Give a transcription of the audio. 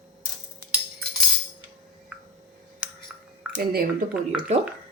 வெந்தயம் வந்து பொரியட்டும்.